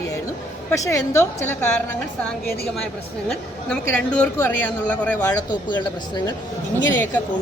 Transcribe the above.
ആയിരുന്നു. പക്ഷേ എന്തോ ചില കാരണങ്ങൾ, സാങ്കേതികമായ പ്രശ്നങ്ങൾ, നമുക്ക് രണ്ടുപേർക്കും അറിയാമെന്നുള്ള കുറേ വാഴത്തോപ്പുകളുടെ പ്രശ്നങ്ങൾ, ഇങ്ങനെയൊക്കെ.